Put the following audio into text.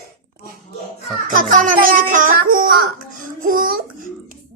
Kaptan Amerika, Hulk.